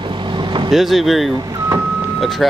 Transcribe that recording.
It is a very attractive.